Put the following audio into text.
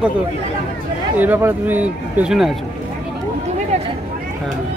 কত এই ব্যাপারে তুমি পেছনে আছো। হ্যাঁ।